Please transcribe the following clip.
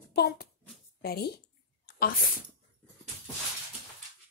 Bump. Ready? Off.